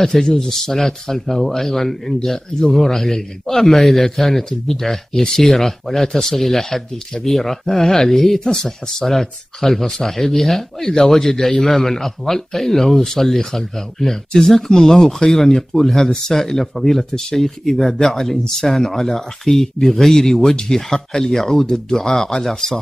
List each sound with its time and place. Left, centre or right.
0.0 s a man's voice: centre
10.8 s a man's voice: centre
21.7 s a man's voice: centre